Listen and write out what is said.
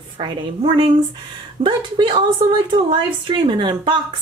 Friday mornings, but we also like to live stream and unbox.